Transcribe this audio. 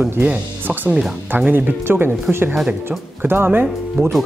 뒤에 섞습니다. 당연히 밑쪽에는 표시를 해야 되겠죠? 그 다음에 모두.